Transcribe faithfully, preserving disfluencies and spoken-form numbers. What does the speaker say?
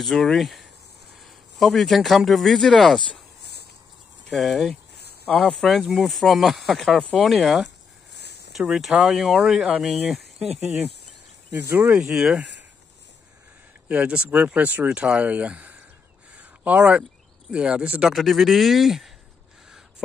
Missouri. Hope you can come to visit us. Okay. I have friends moved from uh, California to retire in Oregon, I mean in, in Missouri here. Yeah, just a great place to retire, yeah. All right. Yeah, this is Doctor D V D.